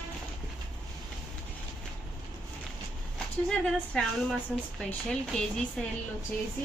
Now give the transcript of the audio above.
చూసారు కదా, శ్రావణ మాసం special KG sale వచ్చేసి.